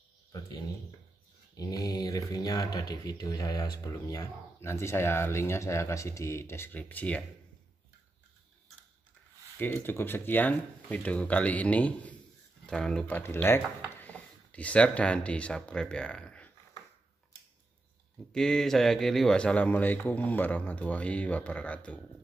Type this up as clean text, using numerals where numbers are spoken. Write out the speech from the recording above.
Seperti ini. Ini reviewnya ada di video saya sebelumnya. Nanti linknya saya kasih di deskripsi ya. Oke, cukup sekian video kali ini. Jangan lupa di like, di share, dan di subscribe ya. Oke, saya akhiri. Wassalamualaikum warahmatullahi wabarakatuh.